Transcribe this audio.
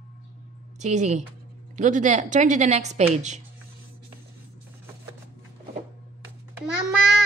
Sige, sige. Turn to the next page. Mama.